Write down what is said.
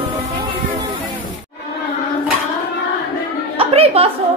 اپرے بس ہو۔